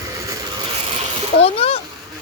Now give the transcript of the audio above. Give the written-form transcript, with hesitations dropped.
Onu.